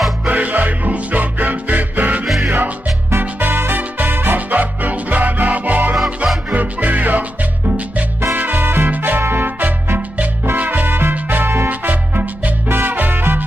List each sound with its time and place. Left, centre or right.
0.3 s music: right
3.3 s music: right
8.4 s music: right
12.9 s music: right